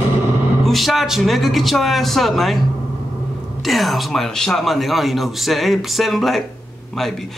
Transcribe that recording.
Who shot you, nigga? Get your ass up, man. Damn, somebody done shot my nigga. I don't even know who said. Ain't 7 Black? Might be.